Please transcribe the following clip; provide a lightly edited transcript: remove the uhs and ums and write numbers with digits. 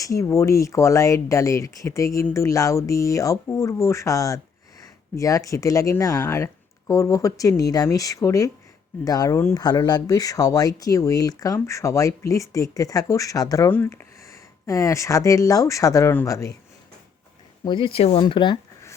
বড়ি কলাইয়ের ডালের খেতে কিন্তু লাউ দিয়ে অপূর্ব স্বাদ, যা খেতে লাগে না। আর করব হচ্ছে নিরামিষ করে, দারুণ ভালো লাগবে। সবাইকে welcome, সবাই প্লিজ দেখতে থাকো। সাধারণ স্বাদের লাউ সাধারণভাবে, বুঝেছো বন্ধুরা?